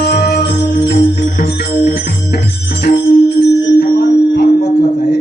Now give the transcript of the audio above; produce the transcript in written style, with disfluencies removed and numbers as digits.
प्रमाण फार महत्वाचं आहे.